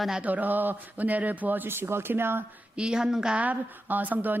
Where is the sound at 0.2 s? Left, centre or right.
Right.